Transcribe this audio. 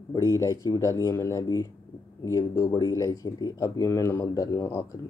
बड़ी इलायची भी डाली है मैंने अभी, ये 2 बड़ी इलायची थी। अब ये मैं नमक डाल रहा हूँ आखिर में।